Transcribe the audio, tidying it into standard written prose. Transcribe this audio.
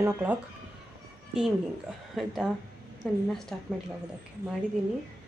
10 o'clock evening, ಆಯಿತಾ? ನಾನು ಇನ್ನೂ ಸ್ಟಾರ್ಟ್ ಮಾಡಿಲ್ಲ ಓದೋಕ್ಕೆ, ಮಾಡಿದ್ದೀನಿ.